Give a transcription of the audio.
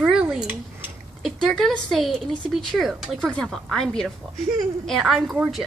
Really, if they're gonna say it, it needs to be true. Like, for example, I'm beautiful and I'm gorgeous.